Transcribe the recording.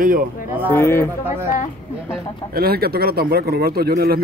Sí. ¿Cómo está? Él es el que toca la tambora con Roberto Junior, él es mi